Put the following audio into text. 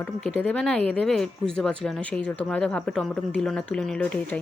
কেটে দেবে না এ দেবে বুঝতে পারছিল না, সেই জন্য তোমরা হয়তো ভাববে টমেটো দিল না তুলে নিল, এটাই।